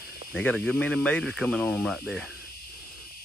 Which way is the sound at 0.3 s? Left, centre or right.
Centre.